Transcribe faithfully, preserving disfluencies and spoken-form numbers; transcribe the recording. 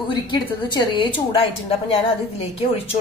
ഉരുക്കിയെടുത്തത് ചെറിയ ചൂടായിട്ടുണ്ട്. അപ്പൊ ഞാൻ അത് ഇതിലേക്ക് ഒഴിച്ചു.